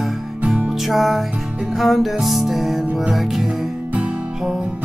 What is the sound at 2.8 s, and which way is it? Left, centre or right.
Music, right.